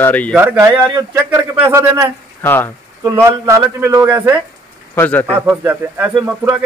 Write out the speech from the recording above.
आ रही है, घर गाय आ रही है, चेक करके पैसा देना है। हाँ, तो लालच में लोग ऐसे फंस जाते हैं। ऐसे मथुरा के।